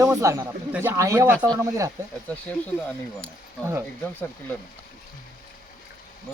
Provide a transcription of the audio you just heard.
लागणार आपल्याला, म्हणजे आहे या वातावरणामध्ये राहतं. याचा शेप सुद्धा अनइवन आहे, एकदम सर्क्युलर नाही.